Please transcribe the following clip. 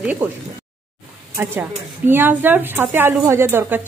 দিয়ে কষবো। আচ্ছা, পেঁয়াজটার সাথে আলু ভাজার দরকার।